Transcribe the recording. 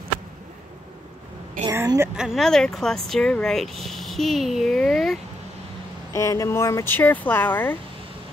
And another cluster right here, and a more mature flower.